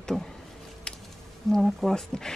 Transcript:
Но она классная.